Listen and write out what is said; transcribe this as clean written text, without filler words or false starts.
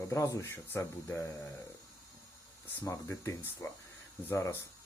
Одразу, що це буде смак дитинства. Зараз.